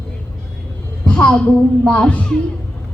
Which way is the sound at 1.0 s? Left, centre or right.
Centre.